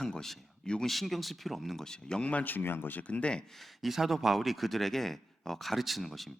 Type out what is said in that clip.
것이에요. 육은 신경 쓸 필요 없는 것이에요. 영만 중요한 것이에요. 근데 이 사도 바울이 그들에게 가르치는 것입니다.